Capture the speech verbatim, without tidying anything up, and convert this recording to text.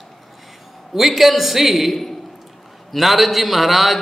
We can see Naraji Maharaj.